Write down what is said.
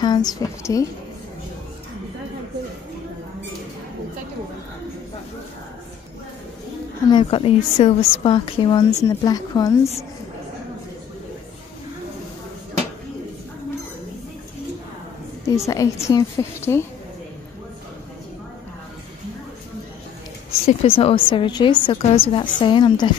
£50. And they've got these silver sparkly ones and the black ones. These are 18.50. Slippers are also reduced, so it goes without saying I'm definitely